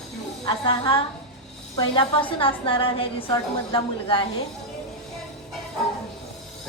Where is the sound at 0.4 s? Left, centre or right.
Centre.